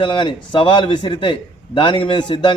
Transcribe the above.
కానీ సవాల్ విసిరితే దానికి మేము సిద్ధంగా.